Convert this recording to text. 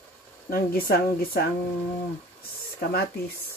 Ng gisang-gisang kamatis.